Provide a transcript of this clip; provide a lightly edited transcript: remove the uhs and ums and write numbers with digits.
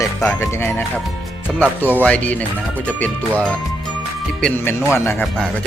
ตกต่างกันยังไงนะครับสำหรับตัว YD1 นะครับก็จะเป็นตัว ที่เป็น manual นะครับก็จะ